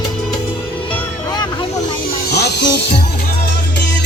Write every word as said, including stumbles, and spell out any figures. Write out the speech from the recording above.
আকৌ।